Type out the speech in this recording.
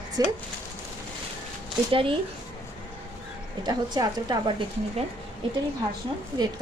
এটারই, এটা হচ্ছে আঁচলটা, আবার দেখে নেবেন। এটারই ভার্সন রেড।